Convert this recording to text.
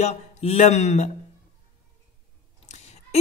لم.